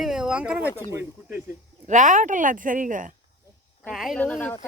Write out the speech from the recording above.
వంకర వచ్చింది, రావటం లేదు సరిగా కాయలు.